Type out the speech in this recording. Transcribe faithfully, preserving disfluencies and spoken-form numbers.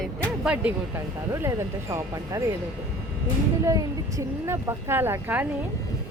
అయితే బడ్డీ కొట్టు అంటారు, లేదంటే షాప్ అంటారు, ఏదో ఒకటి. ఇందులో ఏంటి చిన్న బకాలా, కానీ.